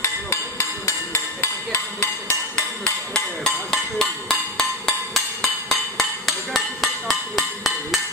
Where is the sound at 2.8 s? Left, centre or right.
Centre.